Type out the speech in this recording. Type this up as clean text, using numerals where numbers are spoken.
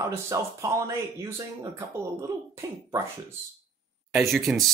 How to self-pollinate using a couple of little paintbrushes. As you can